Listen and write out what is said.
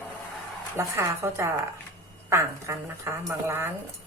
ราคาเขาจะ ต่างกันนะคะ บางร้าน